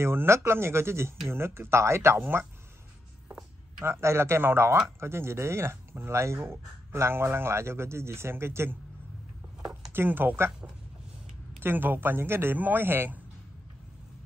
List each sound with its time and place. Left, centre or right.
0.0 s speech: right
3.8 s speech: right
9.9 s speech: right
11.6 s speech: right